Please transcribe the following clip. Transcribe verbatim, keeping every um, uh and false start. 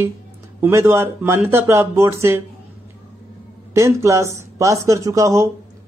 उम्मीदवार मान्यता प्राप्त बोर्ड से tenth class pass कर चुका हो।